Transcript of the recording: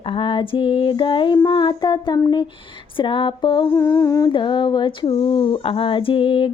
આજે ગાય માતા તમને શ્રાપ હું દવ છું, આજે.